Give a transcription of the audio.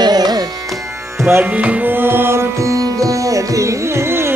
பணிவோர்.